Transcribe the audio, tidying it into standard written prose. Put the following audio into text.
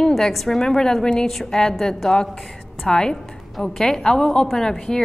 Index, remember that we need to add the doctype. Okay, I will open up here.